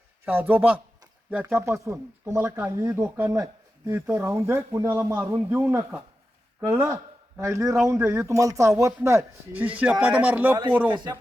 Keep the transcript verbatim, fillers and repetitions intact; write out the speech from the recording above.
आजोबा, याच्यापासून तुम्हाला काहीही धोका नाही. ती इथं राहून दे, कुणाला मारून देऊ नका, कळलं? राहिली राहून दे, ही तुम्हाला चावत नाही. ही शेपाट मारलं पोरं होतं.